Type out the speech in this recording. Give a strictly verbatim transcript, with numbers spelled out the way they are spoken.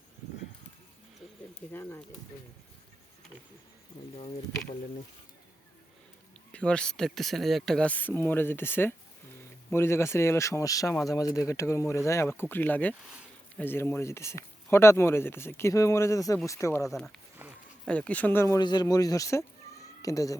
Viewers দেখতেছেন, এই একটা গাছ মরে যেতেছে। মরিচের গাছের এই হলো সমস্যা, মাঝে মাঝে দু একটা করে মরে যায়, আবার কুকরি লাগে। এই যে মরে যেতেছে, হঠাৎ মরে যেতেছে, কীভাবে মরে যেতেছে বুঝতে পারা যায় না। এই যে কি সুন্দর মরিচের মরিচ ধরছে, কিন্তু এই যে।